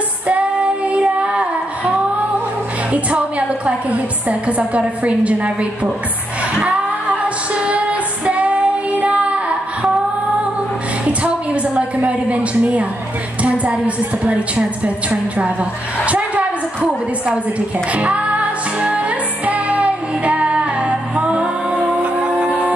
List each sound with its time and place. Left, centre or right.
0.3 s child singing: right
2.9 s a woman's voice: right
6.6 s music: right
11.1 s a sound: right
13.4 s a woman's voice: right
16.1 s a sound: right
17.9 s music: right